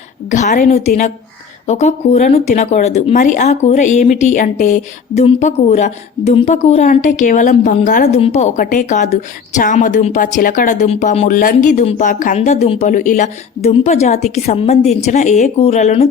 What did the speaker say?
గారెను ఒక కూరను తినకూడదు. మరి ఆ కూర ఏమిటి అంటే దుంపకూర. దుంపకూర అంటే కేవలం బంగాళదుంప ఒకటే కాదు, చామదుంప, చిలకడ దుంప, ముల్లంగి దుంప, కంద దుంపలు ఇలా దుంప జాతికి సంబంధించిన ఏ కూరలను.